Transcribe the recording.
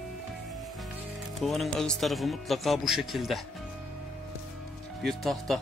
Kovanın ağız tarafı mutlaka bu şekilde. Bir tahta.